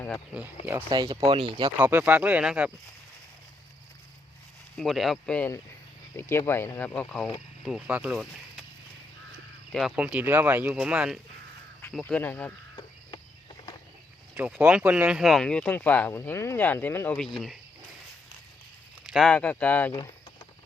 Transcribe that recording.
นะครับนี่เดี๋ยวใส่เฉพาะนี่เดี๋ยวเขาไปฟักเลยนะครับ บ่ได้เอาไปเก็บไว้นะครับ เอาเขาตู้ฟักโหลด แต่ว่าผมตีเหลือไว้อยู่ประมาณ บ่เกินนะครับ เจ้าของเพิ่นยังห่วงอยู่เทั้งฝ่าผมเห็นย่านแต่มันเอาไปกิน กากากาอยู่